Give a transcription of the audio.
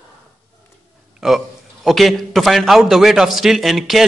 Okay, to find out the weight of steel in kg.